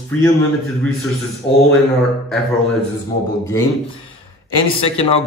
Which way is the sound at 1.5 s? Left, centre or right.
Centre.